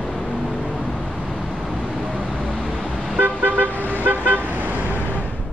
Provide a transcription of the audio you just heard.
(no speech)